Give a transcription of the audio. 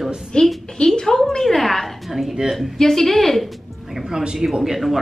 He told me that. Honey, he didn't. Yes, he did. I can promise you he won't get in the water.